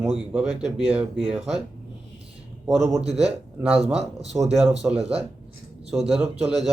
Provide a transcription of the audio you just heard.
মৌখিকভাবে একটা বিয়ে বিয়ে হয়। পরবর্তীতে নাজমা সৌদি আরব চলে যায়। সৌদি আরব চলে।